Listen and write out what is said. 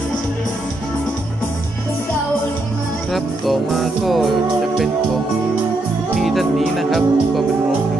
ครับต่อมาก็จะเป็นของ พี่ท่านนี้นะครับ ก็เป็นร้อง